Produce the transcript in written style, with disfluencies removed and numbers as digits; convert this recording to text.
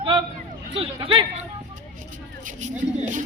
Go.